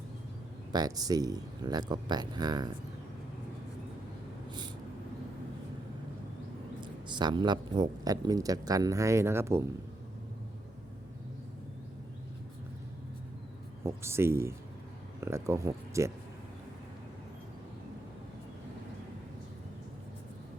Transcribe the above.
84 และก็ 85 สำหรับ 6 แอดมินจะกันให้นะครับผม 64 แล้วก็ 67